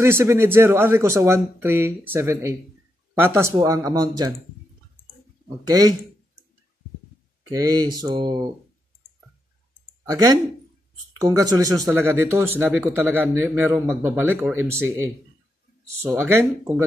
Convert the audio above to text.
3780, ari ko sa 1378. Patas po ang amount dyan. Okay? Okay, so again, congratulations talaga dito. Sinabi ko talaga merong magbabalik or MCA. So again, congratulations.